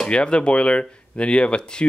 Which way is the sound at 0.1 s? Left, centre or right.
Left.